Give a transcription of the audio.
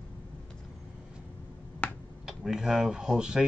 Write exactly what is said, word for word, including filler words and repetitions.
We have Jose